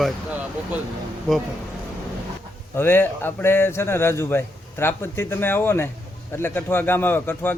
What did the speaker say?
બોપલ. બોપલ. હવે આપણે છે ને રાજુભાઈ, ત્રાપજથી તમે આવો ને એટલે કઠવા ગામ આવે. કઠવા.